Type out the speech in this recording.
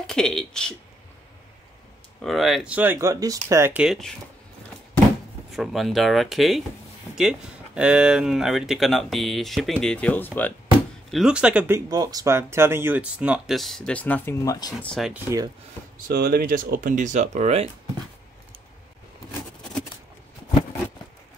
Package. Alright, so I got this package from Mandarake, okay, and I already taken out the shipping details, but it looks like a big box, but I'm telling you it's not. There's nothing much inside here. So let me just open this up, alright?